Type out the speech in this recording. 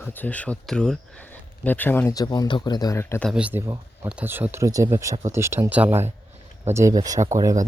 হচ্ছে শত্রুর ব্যবসা বাণিজ্য বন্ধ করে দেওয়ার একটা তাবিজ দিব। অর্থাৎ শত্রু যে ব্যবসা প্রতিষ্ঠান চালায় বা যে ব্যবসা করে বা।